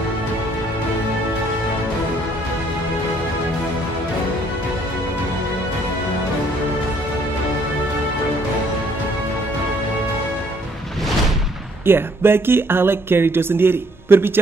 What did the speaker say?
Ya, bagi Alex Garrido sendiri, berbicara